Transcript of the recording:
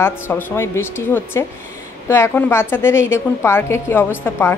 সবসময় বৃষ্টি হচ্ছে। তো এখন বাচ্চাদের এই দেখুন পার্কের কী অবস্থা, পার্ক।